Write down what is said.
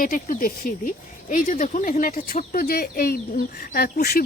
এটা একটু দেখিয়ে দিই। এই যে দেখুন, এখানে একটা ছোট্ট যে এই কুশি।